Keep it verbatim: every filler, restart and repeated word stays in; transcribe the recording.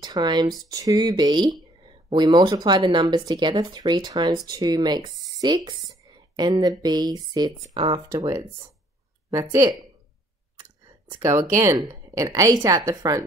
Times two b. We multiply the numbers together. three times two makes six, and the b sits afterwards. That's it. Let's go again. And eight out the front.